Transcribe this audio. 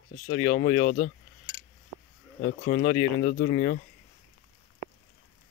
Arkadaşlar yağmur yağdı. Koyunlar yerinde durmuyor.